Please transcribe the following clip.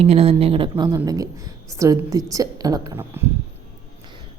ഇങ്ങനെ തന്നെ കിടക്കണമെന്നുണ്ടെങ്കിൽ ശ്രദ്ധിച്ച് ഇളക്കണം.